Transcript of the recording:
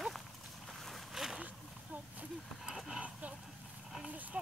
Just stop. Stop.